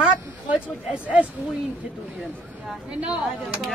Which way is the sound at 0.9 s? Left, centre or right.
Right.